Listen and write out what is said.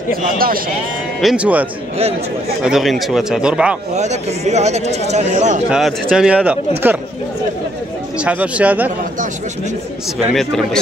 17. غير نتوات. غير نتوات. هادو غير نتوات، هادو أربعة. وهذاك البيوع هذاك التحتاني راه. هذا التحتاني هذا ذكر. شحال باش هذاك؟ 14 باش 700 درهم. باش.